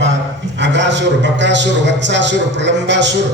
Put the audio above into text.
Aghasur, Bakasur, Vatsasur, Pralambasur.